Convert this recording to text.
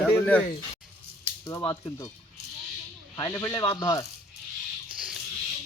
তোরা বাদ কিন্তু ফাইনে ফেললে বাদ ধর।